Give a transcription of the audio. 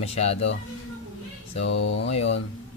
Masyado. So ngayon,